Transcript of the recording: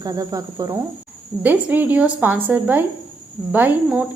கதை பார்க்க போகிறோம். This video sponsor by Buymote.